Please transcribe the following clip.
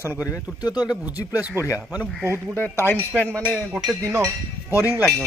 କରିବେ। ତୃତୀୟତଃ ଗୋଟେ ଭୋଜି ପ୍ଲେସ୍ ବଢ଼ିଆ, ମାନେ ବହୁତ ଗୋଟେ ଟାଇମ୍ ସ୍ପେଣ୍ଡ, ମାନେ ଗୋଟେ ଦିନ ବୋରିଂ ଲାଗିବ।